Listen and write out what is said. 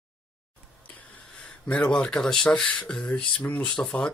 Merhaba arkadaşlar, ismim Mustafa Ak.